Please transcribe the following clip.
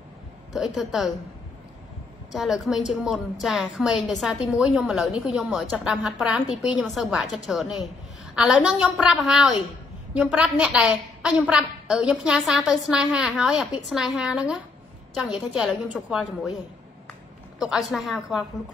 ធ្វើអីធ្វើទៅចាលើក្មេងជាងមុនចាក្មេងដោយសារទី1ខ្ញុំឥឡូវនេះគឺខ្ញុំចាប់ផ្ដើមហាត់ប្រាណទី2ខ្ញុំអត់សូវពិបាកចិត្តច្រើនទេឥឡូវហ្នឹងខ្ញុំប្រាប់ហើយខ្ញុំប្រាប់អ្នកដែលខ្ញុំប្រាប់ខ្ញុំផ្ញើសារទៅស្នេហាហើយអាពាក្យស្នេហាហ្នឹងណាចង់និយាយថាចេះឥឡូវខ្ញុំជប់ខ្វល់ជាមួយហើយទុកឲ្យស្នេហាខ្វល់។